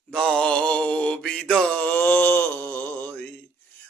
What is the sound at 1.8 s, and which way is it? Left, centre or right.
Music, left.